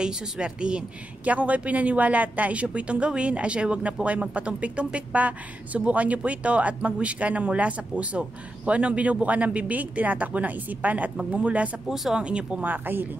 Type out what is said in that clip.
Suswertihin. Kaya kung kayo pinaniwala at nais po itong gawin, ay siya huwag na po kayo magpatumpik-tumpik pa. Subukan niyo po ito at mag-wish ka ng mula sa puso. Kung anong binubuka ng bibig, tinatakbo ng isipan at magmumula sa puso ang inyong po mga kahilingan.